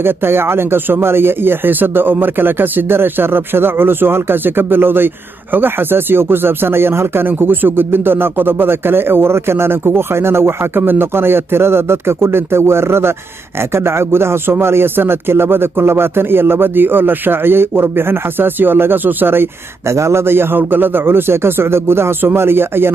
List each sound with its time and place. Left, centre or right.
0.0 s speech: right